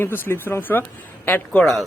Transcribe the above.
কিন্তু স্লিভসের অংশ অ্যাড করা।